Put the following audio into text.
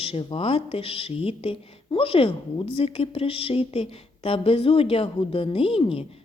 Вишивати, шити, може, гудзики пришити, та без одягу донині.